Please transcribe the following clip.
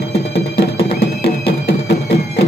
(no speech)